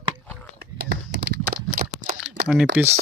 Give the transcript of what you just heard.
आणि पीस.